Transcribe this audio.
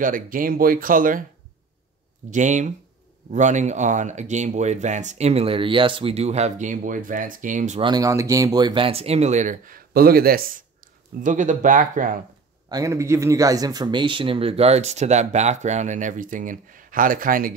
Got a Game Boy Color game running on a Game Boy Advance emulator. Yes, we do have Game Boy Advance games running on the Game Boy Advance emulator. But look at this. Look at the background. I'm going to be giving you guys information in regards to that background and everything and how to kind of